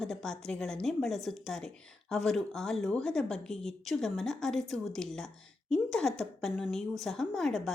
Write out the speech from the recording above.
ಪಾತ್ರೆಗಳನ್ನೇ ಬಳಸುತ್ತಾರೆ. ಅವರು ಆ ಲೋಹದ ಬಗ್ಗೆ ಹೆಚ್ಚು ಗಮನ ಹರಿಸುವುದಿಲ್ಲ. ಇಂತಹ ತಪ್ಪನ್ನು ನೀವು ಸಹ ಮಾಡಬಾರದು.